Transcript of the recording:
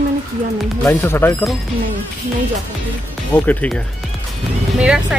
मैंने किया नहीं है। लाइन से सटाई करो। नहीं, नहीं जा पाती। ओके ठीक है। मेरा।